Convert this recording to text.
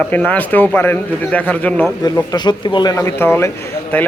আপনি না আসতেও পারেন যদি দেখার জন্য যে লোকটা সত্যি বলে না মিথ্যা বলে, তাইলে।